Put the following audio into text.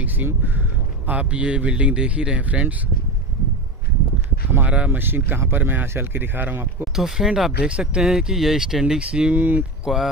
SIM आप ये building देख ही रहे हैं फ्रेंड्स। हमारा मशीन कहाँ पर, मैं यहाँ से चल के दिखा रहा हूँ आपको। तो फ्रेंड आप देख सकते हैं कि ये स्टैंडिंग सिम।